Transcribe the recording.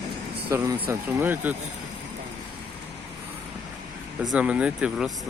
В сторону центру. Ну і тут знаменитий.